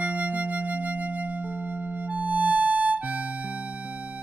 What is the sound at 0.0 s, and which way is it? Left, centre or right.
Music, right.